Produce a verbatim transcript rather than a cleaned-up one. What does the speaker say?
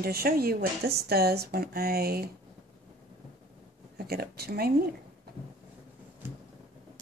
To show you what this does when I hook it up to my meter.